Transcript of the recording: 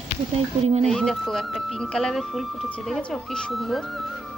এতটাই পরিমাণে। এই দেখো একটা পিঙ্ক কালারের ফুল ফুটেছে, দেখেছো কি সুন্দর।